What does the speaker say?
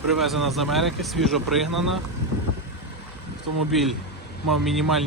Привезена з Америки, свіжо пригнана. Автомобіль мав мінімальні.